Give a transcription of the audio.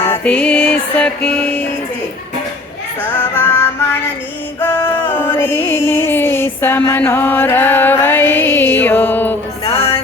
Dwarkadhish કી. સવામણની ગોરી સમનો રવૈયો.